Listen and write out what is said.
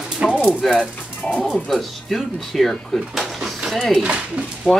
Told that all of the students here could say quite.